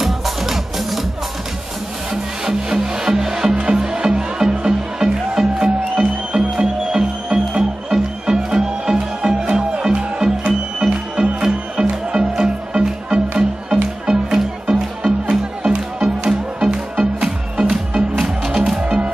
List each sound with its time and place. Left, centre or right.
0.0 s music: centre
2.4 s music: centre